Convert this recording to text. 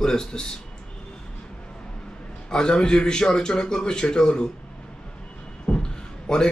করে আসতেছি। আজ আমি যে বিষয়ে আলোচনা করব সেটা হলো, অনেক।